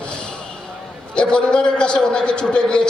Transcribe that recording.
এ পরিবারের কাছে অনেকে ছুটে গিয়েছে।